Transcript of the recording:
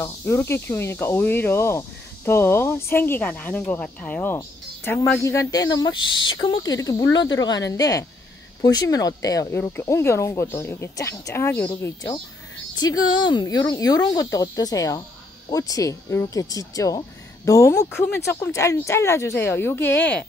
이렇게 키우니까 오히려 더 생기가 나는 것 같아요. 장마 기간 때는 막 시커멓게 이렇게 물러 들어가는데 보시면 어때요? 이렇게 옮겨 놓은 것도 이렇게 짱짱하게 이렇게 있죠. 지금 요런 것도 어떠세요? 꽃이 이렇게 짙죠? 너무 크면 조금 잘라주세요. 요게.